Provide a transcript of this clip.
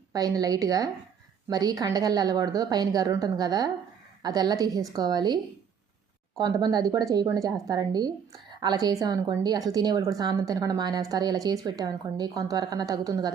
పైన లైట్గా, మరీ కండకల్లా వెళ్ళకూడదు, పైన గర్రు ఉంటుంది కదా, అదల్లా తీసేసుకోవాలి. కొంతమంది అది కూడా చేయకుండా చేస్తారండి. అలా చేసామనుకోండి అసలు తినేవాళ్ళు కూడా సాయంత్రం తినకుండా మానేస్తారు. ఇలా చేసి పెట్టామనుకోండి కొంతవరకన్నా తగ్గుతుంది కదా.